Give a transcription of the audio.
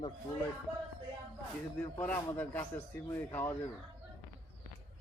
ফুল হয়েছে। কিছুদিন পরে আমাদের গাছের সিমই খাওয়া যাবে।